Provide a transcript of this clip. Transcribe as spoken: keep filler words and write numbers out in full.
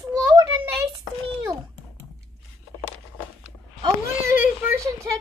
Slower than a snail. I wonder if person.